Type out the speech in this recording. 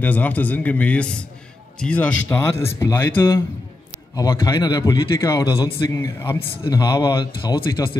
Der sagte sinngemäß, dieser Staat ist pleite, aber keiner der Politiker oder sonstigen Amtsinhaber traut sich das.